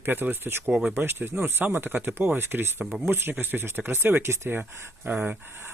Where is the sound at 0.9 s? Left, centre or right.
Right.